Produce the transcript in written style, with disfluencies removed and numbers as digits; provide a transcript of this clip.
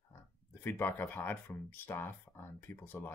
The feedback I've had from staff and pupils alike.